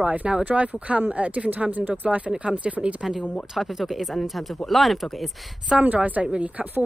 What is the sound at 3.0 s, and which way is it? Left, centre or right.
Speech, centre.